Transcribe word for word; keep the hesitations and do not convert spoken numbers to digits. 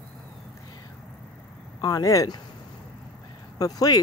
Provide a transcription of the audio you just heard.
on it. But please.